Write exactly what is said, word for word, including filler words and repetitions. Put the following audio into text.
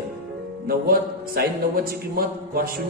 नव्वद, साईन नव्वदची किंमत कॉस शून्य.